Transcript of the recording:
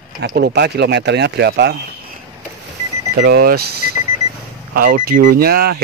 Aku lupa kilometernya berapa. Terus audionya.